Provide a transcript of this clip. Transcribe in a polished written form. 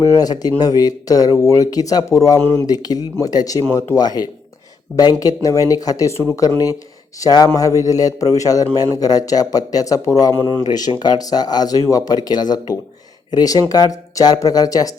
मिळवण्यासाठी नव्हे तर ओळखीचा पुरावा म्हणून देखील त्याचे महत्त्व आहे. बँकेत नव्याने खाते सुरू करणे, शाळा महाविद्यालयात प्रवेशादरम्यान घराच्या पत्त्याचा पुरावा म्हणून रेशन कार्डचा आजही वापर केला जातो. रेशन कार्ड चार प्रकारचे असतात.